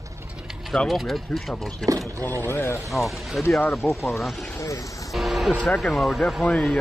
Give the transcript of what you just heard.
Shovel? We had two shovels here. There's one over there. Oh, maybe out of both load, huh? Hey. The second load definitely.